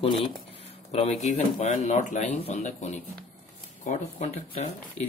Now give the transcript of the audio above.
Conic from a given point not lying on the conic. Chord of কন্ট্যাক্টটা।